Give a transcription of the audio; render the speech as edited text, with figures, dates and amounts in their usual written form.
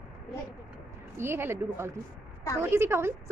ये है लड्डू गोपाल की छोटी सी टॉवल।